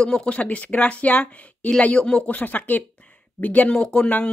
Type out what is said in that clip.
Mo ko sa disgrasya, ilayo mo ko sa sakit. Bigyan mo ko ng